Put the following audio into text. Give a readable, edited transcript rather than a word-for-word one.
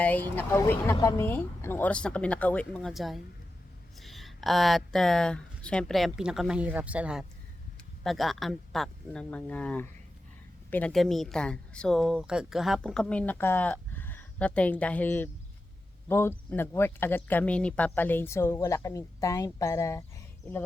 Ay, nakauwi na kami. Anong oras na kami nakauwi, mga jay? At syempre, ang pinakamahirap sa lahat, pag-unpack ng mga pinagamitan. So, kahapon kami nakarating dahil both nag-work agad kami ni Papa Lane. So, wala kaming time para ilabas.